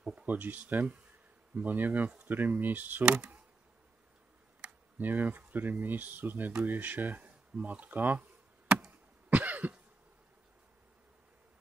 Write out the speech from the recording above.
Obchodzić z tym, bo nie wiem, w którym miejscu znajduje się matka.